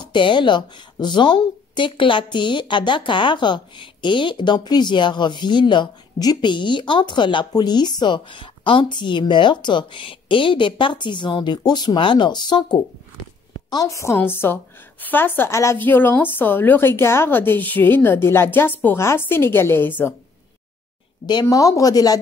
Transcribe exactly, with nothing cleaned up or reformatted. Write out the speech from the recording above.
Mortels ont éclaté à Dakar et dans plusieurs villes du pays entre la police anti-émeute et des partisans de Ousmane Sonko. En France, face à la violence, le regard des jeunes de la diaspora sénégalaise. Des membres de la